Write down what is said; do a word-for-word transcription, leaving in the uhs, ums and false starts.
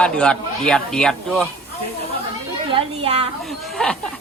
เดือดเดียดเดียดอยู่ ก๋วยเตี๋ยวเรือ